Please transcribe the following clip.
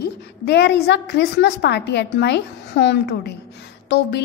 There is a Christmas party at my home today. तो।